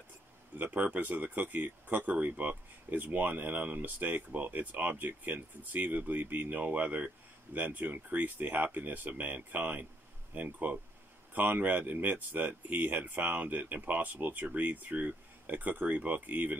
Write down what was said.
The purpose of the cookery book is one and unmistakable. Its object can conceivably be no other than to increase the happiness of mankind. End quote. Conrad admits that he had found it impossible to read through a cookery book even.